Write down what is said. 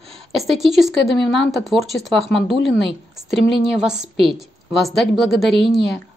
Эстетическая доминанта творчества Ахмадулиной – стремление воспеть, воздать благодарение,